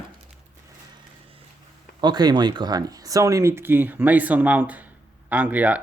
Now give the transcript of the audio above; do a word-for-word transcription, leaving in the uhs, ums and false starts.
Ok, moi kochani, są limitki. Mason Mount, Anglia.